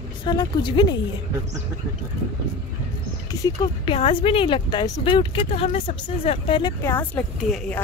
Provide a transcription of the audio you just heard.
साला कुछ भी नहीं है, किसी को प्यास भी नहीं लगता है। सुबह उठ के तो हमें सबसे पहले प्यास लगती है यार।